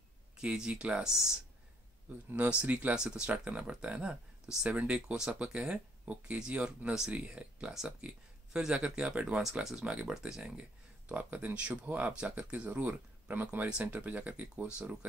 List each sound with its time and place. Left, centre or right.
0.4 s speech: centre
1.0 s speech: centre
2.3 s speech: right
9.4 s speech: centre
9.8 s speech: centre
10.6 s speech: right